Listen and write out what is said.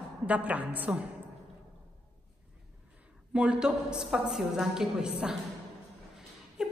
Da pranzo. Molto spaziosa anche questa. E